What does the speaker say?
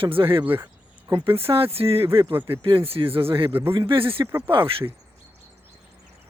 Загиблих компенсації, виплати пенсії за загиблих, бо він безвісті пропавший.